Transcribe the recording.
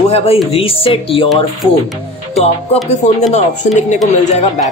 वो है भाई reset your phone. तो आपको आपके फ़ोन के अंदर ऑप्शन देखने को मिल जाएगा।